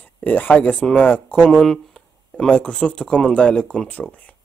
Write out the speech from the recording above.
حاجة اسمها Microsoft Common Dialog Control.